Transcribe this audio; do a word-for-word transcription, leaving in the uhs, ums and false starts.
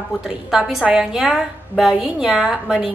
Putri. Tapi sayangnya bayinya meninggal.